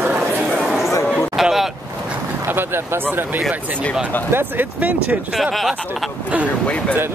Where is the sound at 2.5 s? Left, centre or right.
Right.